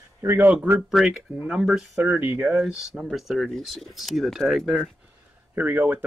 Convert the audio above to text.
Here we go, group break number 30, guys. Number 30. So you can see the tag there. Here we go with the